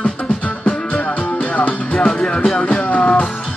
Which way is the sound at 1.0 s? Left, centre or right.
Left.